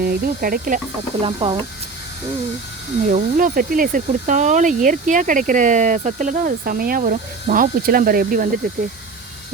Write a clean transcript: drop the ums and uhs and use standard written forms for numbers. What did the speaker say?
இதுவும் கிடைக்கல சத்துலாம் பாவம். எவ்வளோ ஃபெர்டிலைசர் கொடுத்தாலும் இயற்கையாக கிடைக்கிற சத்தில் தான் அது செமையாக வரும். மாவு பூச்சிலாம் பாரு எப்படி வந்துட்டு இருக்கு.